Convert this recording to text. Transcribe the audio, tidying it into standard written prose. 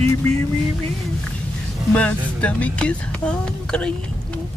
My stomach is hungry.